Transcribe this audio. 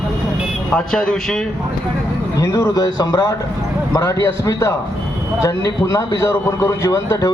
आजच्या दिवशी हिंदू हृदय सम्राट, मराठी अस्मिता ज्यांनी पुन्हा बीजारोपण करून जिवंत ठेवली.